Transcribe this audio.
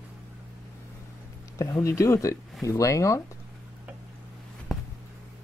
What the hell did you do with it? You laying on it?